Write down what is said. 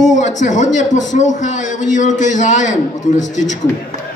Ať se hodně poslouchá, je o ní velký zájem, o tu destičku.